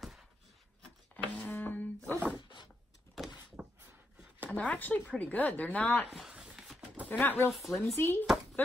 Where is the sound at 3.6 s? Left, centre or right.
Right.